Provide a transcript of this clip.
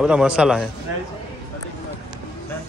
બધા મસાલા છે.